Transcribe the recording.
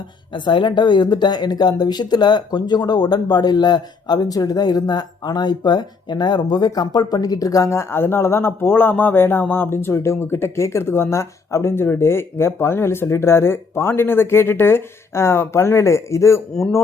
நான் சைலண்டாகவே இருந்துட்டேன். எனக்கு அந்த விஷயத்தில் கொஞ்சம் கூட உடன்பாடு இல்லை அப்படின்னு சொல்லிட்டு தான் இருந்தேன். ஆனால் இப்போ என்னை ரொம்பவே கம்பல் பண்ணிக்கிட்டு இருக்காங்க. அதனால தான் நான் போகலாமா வேணாமா அப்படின்னு சொல்லிட்டு உங்ககிட்ட கேட்கறதுக்கு வந்தேன் அப்படின்னு சொல்லிட்டு இங்கே பழனிவேலு சொல்லிடுறாரு. பாண்டியன் இதை கேட்டுட்டு, பழனிவேலு இது உன்னோட